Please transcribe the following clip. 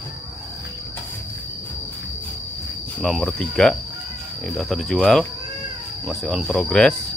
Nomor 3 ini udah terjual, masih on progress.